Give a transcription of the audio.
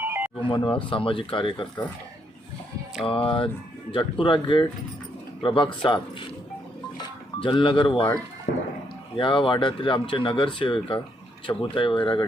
गोमनवार, सामाजिक कार्यकर्ता, जटपुरा गेट, प्रभाग 7, जलनगर वार्ड, या वार्डातील आमचे नगरसेविका छबुताई वैरागडे.